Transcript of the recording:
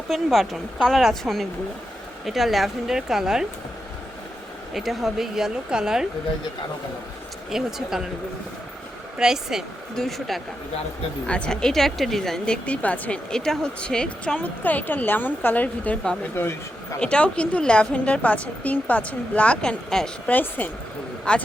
Open button, colour আছে অনেকগুলো। এটা ল্যাভেন্ডার কালার, এটা হবে ইয়েলো কালার। এটা এই যে কালো কালার। এ হচ্ছে কালারগুলো, প্রাইস সেম 200 টাকা। এটা আরেকটা ডিজাইন। আচ্ছা, এটা একটা ডিজাইন দেখতেই পাচ্ছেন, এটা হচ্ছে চমৎকার, এটা লেমন কালারের ভিতরে পাবেন। এটা ওই কালার। এটাও কিন্তু ল্যাভেন্ডার পাচ্ছেন, পিঙ্ক পাচ্ছেন, black and ash, price same. আচ্ছা।